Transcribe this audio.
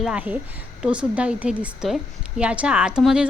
आहे तो सुद्धा इथे दिसतोय. याच्या आतमध्ये.